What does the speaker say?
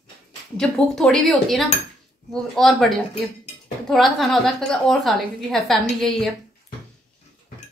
जब भूख थोड़ी भी होती है ना वो और बढ़ जाती है, तो थोड़ा सा खाना होता है तो और खा ले, क्योंकि है फैमिली यही है।